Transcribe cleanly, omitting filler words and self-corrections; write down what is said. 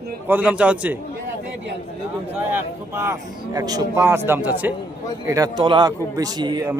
কত দাম চা হচ্ছে? 105 দাম চাচ্ছে। এটা তলা খুব বেশি। আমি।